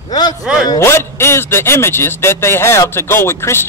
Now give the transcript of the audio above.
That's right. What is the images that they have to go with Christian?